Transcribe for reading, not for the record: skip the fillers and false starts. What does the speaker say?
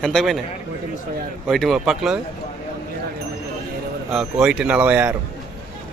ఎంత పోయినాయి? ఒకటి పక్కలో 146.